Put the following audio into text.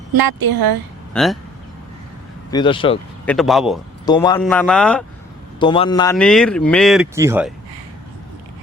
নাতি হয়। হ্যাঁ, প্রিয় দর্শক, এটা ভাবো, তোমার নানা তোমার নানির মেয়ের কি হয়?